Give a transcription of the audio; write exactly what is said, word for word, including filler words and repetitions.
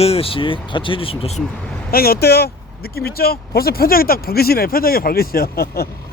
씩 같이 해주시면 좋습니다. 사장님 어때요? 느낌 있죠? 벌써 표정이 딱 밝으시네. 표정이 밝으시야.